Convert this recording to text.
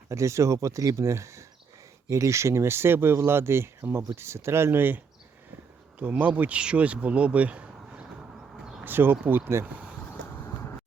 А для цього потрібне і рішення місцевої влади, а мабуть, і центральної, то, мабуть, щось було би цього путне.